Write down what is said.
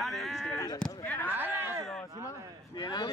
Bien, Ale.